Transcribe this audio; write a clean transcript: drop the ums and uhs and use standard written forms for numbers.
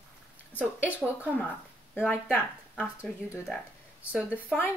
So it will come up like that after you do that. So the final